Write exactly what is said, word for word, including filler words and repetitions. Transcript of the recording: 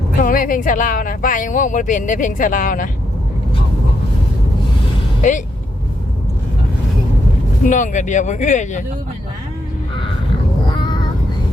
ของแม่เพลงสลาวนะป้ายังว่องบ่เป็นได้เพลงสลาวนะ เขาก็ เฮ้ย น้องก็เดียวบ่เอื้อยอยู่ ลืมมันละ